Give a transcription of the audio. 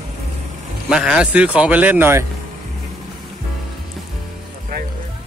มาหาซื้อของไปเล่นหน่อย